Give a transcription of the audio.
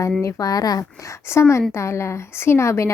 Ni Farrah. Samantala, sinabi